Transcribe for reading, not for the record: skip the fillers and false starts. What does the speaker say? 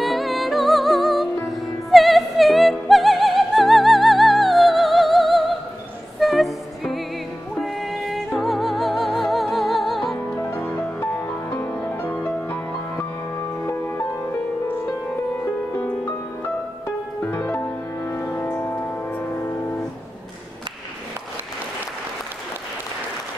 Se estinguirà.